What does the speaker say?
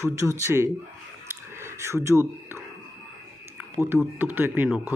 সূর্য অতি উত্তপ্ত একটি নক্ষত্র।